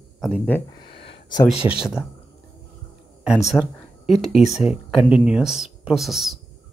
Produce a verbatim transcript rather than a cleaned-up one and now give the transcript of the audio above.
അതിന്റെ സവിശേഷത? Answer: it is a continuous process.